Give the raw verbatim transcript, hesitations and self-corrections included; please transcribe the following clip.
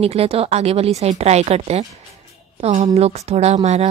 निकले तो आगे वाली साइड ट्राई करते हैं। तो हम लोग थोड़ा हमारा।